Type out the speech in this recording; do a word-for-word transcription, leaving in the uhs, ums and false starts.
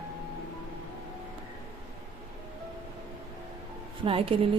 Fry केलेले.